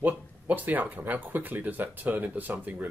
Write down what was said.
What's the outcome? How quickly does that turn into something really